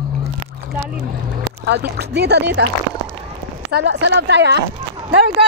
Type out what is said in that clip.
Lalim. Oh, dito, dito. Sa loob tayo, ah. Now we're going.